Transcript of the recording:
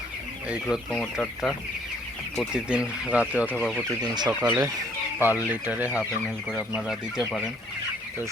এই গ্রোথ প্রমোটারটা প্রতিদিন রাতে অথবা প্রতিদিন সকালে পার লিটারে 0.5 ml করে আপনারা দিতে পারেন। তো।